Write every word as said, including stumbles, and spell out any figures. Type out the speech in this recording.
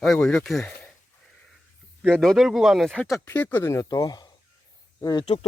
아이고, 이렇게 너덜 구간은 살짝 피했거든요. 또 이쪽도.